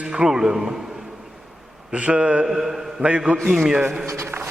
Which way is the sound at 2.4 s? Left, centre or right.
Centre.